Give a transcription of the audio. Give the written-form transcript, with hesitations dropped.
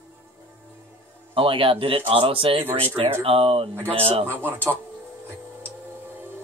Oh my god, did it autosave right there? Oh no. I got something I want to talk.